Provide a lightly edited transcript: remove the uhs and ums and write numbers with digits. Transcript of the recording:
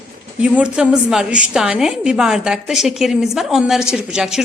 Yumurtamız var 3 tane. Bir bardak da şekerimiz var. Onları çırpacak.